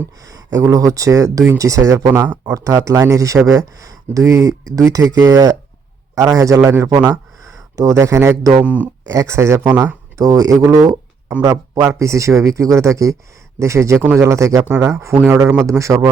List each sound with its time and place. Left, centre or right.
0.2 s speech: right
6.7 s speech: right
8.6 s speech: right
9.0 s speech: right
11.4 s speech: right